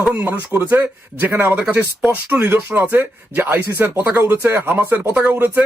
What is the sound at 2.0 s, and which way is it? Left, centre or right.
Speech, centre.